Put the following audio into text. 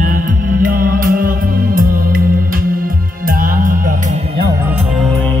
Do ước mơ đã gặp nhau rồi.